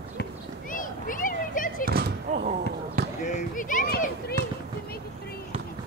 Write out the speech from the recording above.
We get redemption. Oh. Game. Redemption 3. If we make it 3.